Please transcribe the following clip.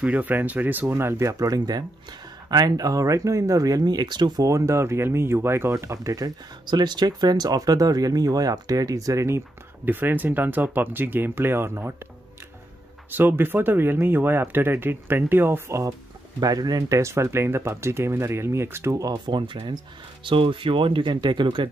Video friends, very soon I'll be uploading them. And right now in the Realme X2 phone, the Realme UI got updated. So let's check friends, after the Realme UI update, is there any difference in terms of PUBG gameplay or not? So before the Realme UI update, I did plenty of battery and test while playing the PUBG game in the Realme X2 phone friends. So if you want, you can take a look at